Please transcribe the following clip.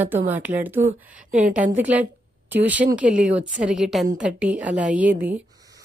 నాతో మాట్లాడుతూ, నేను 10th class ట్యూషన్కి వెళ్ళి వచ్చేసరికి 10:30 అలా అయ్యేది.